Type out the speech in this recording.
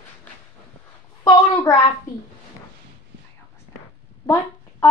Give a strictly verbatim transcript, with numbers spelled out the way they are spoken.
Photography. What?